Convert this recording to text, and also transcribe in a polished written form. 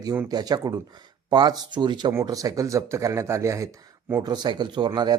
घेऊन त्याच्याकडून 5 चोरीच्या मोटरसायकल जप्त करण्यात आल्या आहेत. मोटरसायकल चोरणाऱ्या.